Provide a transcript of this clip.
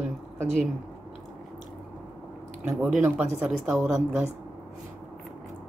Sa gym. Nag-order ng pansit sa restaurant, guys.